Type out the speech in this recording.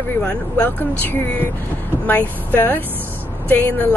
Everyone, welcome to my first day in the